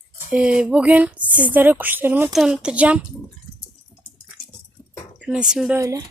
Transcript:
Bugün sizlere kuşlarımı tanıtacağım. Kümesim böyle.